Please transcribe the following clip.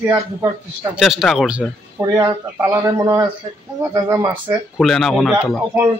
আর ঢুকার চেষ্টা করছে। করিয়া তালারে মনে হয় টাজা মারছে। খুলে না ওনার তালা। ওখন।